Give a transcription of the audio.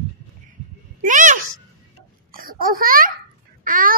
Next. Oho.